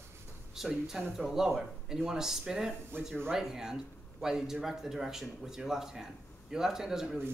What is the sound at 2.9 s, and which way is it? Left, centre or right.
Speech, right.